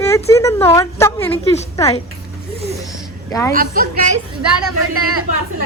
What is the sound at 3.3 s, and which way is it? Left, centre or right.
Speech, centre.